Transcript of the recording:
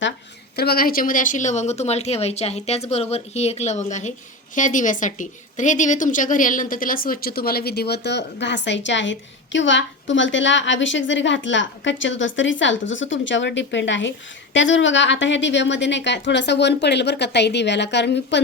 तर बघा, ह्याच्यामध्ये अशी लवंग तुम्हाला ठेवायची आहे. त्याचबरोबर ही एक लवंग आहे ह्या दिव्यासाठी. तर हे दिवे तुमच्या घरी आल्यानंतर त्याला स्वच्छ तुम्हाला विधिवत घासायचे आहेत किंवा तुम्हाला त्याला अभिषेक जरी घातला कच्च्या दुधाचा तरी चालतो, जसं तुमच्यावर डिपेंड आहे. त्याचबरोबर बघा, आता ह्या दिव्यामध्ये नाही का थोडासा वन पडेल बरं का ताई दिव्याला, कारण मी